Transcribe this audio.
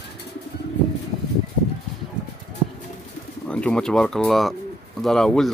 أنتم تبارك الله هذا راه ولد.